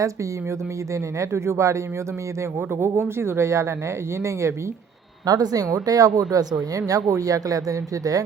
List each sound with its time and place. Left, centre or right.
1.2 s speech: right
2.8 s speech: right
5.2 s speech: right